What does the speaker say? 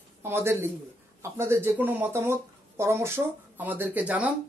আমাদের লিঙ্কগুলো। আপনাদের যে কোনো মতামত, পরামর্শ আমাদেরকে জানান।